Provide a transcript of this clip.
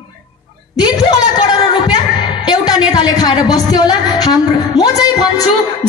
दिन्थ्यो होला करोडौँ रुपियाँ, एउटा नेताले खाएर बस्थ्यो होला। हाम्रो म चाहिँ भन्छु।